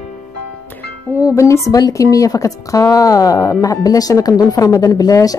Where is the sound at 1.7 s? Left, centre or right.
Left.